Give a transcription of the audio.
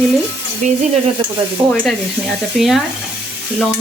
Basil এটাতে কোথায় দিবি? ও, এটা দিসনি। আচ্ছা, পেঁয়াজ, লঙ্কা।